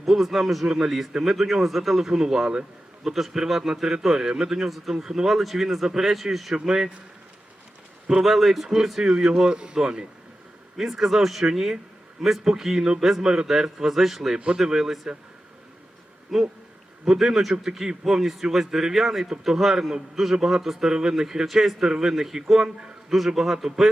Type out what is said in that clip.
Були з нами журналісти, ми до нього зателефонували, бо то ж приватна територія. Ми до нього зателефонували, чи він не заперечує, щоб ми провели екскурсію в його домі. Він сказав, що ні. Ми спокійно, без мародерства зайшли, подивилися. Ну, будиночок такий повністю весь дерев'яний, тобто гарно, дуже багато старовинних речей, старовинних ікон, дуже багато.